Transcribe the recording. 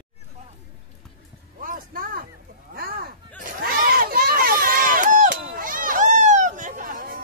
Awas, nah. Nah.